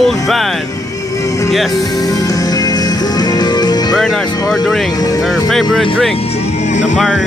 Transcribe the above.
Old Van. Yes. Bernard's ordering her favorite drink, the